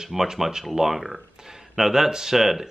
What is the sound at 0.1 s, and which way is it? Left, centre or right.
Speech, centre.